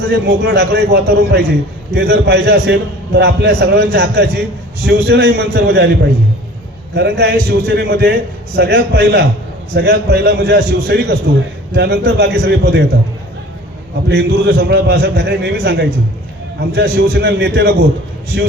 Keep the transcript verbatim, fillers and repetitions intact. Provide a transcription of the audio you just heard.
जे मोकळं ढाकळं एक वातावरण पाहिजे, ते जर पाहिजे असेल तर आपल्या सगळ्यांच्या हक्काची शिवसेना ही मंचरमध्ये आली पाहिजे. कारण काय आहे, शिवसेनेमध्ये सगळ्यात पहिला सगळ्यात पहिला म्हणजे हा शिवसैनिक असतो, त्यानंतर बाकी सगळे पदं येतात. आपले हिंदू हृदय सम्राट बाळासाहेब ठाकरे नेहमी सांगायचे, आमच्या शिवसेनेला नेते नकोत, शिव.